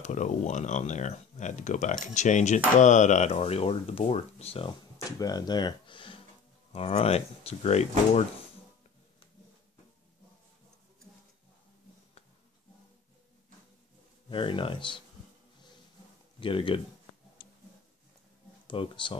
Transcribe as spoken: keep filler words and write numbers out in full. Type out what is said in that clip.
Put oh one on there. I had to go back and change it, but I'd already ordered the board, so too bad there. All right, it's a great board. Very nice. Get a good focus on.